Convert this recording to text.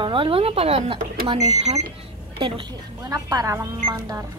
No es buena para manejar, pero sí es buena para mandar.